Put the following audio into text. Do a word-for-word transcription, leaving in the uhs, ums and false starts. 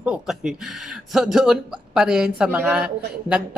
Okay. So doon pa rin sa mga nagta